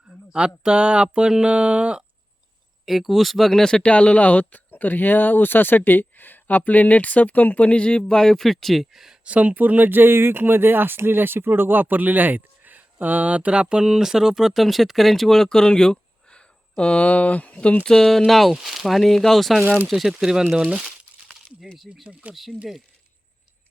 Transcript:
आत्ता आपण एक ऊस बघण्यासाठी आलेलो आहोत. तर ह्या ऊसासाठी आपले नेटसर्फ कंपनी जी बायोफिटची संपूर्ण जैविकमध्ये असलेले असे प्रोडक्ट वापरलेले आहेत. तर आपण सर्वप्रथम शेतकऱ्यांची ओळख करून घेऊ. तुमचं नाव आणि गाव सांगा आमच्या शेतकरी बांधवांना. जयसिंग शंकर शिंदे.